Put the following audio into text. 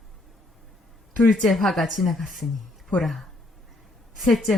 둘째 화가 지나갔으니 보라, 셋째.